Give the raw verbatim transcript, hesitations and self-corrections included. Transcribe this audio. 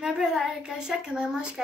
Merhaba arkadaşlar, kanalıma hoş geldiniz.